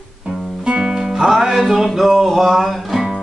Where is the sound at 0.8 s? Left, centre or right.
Right.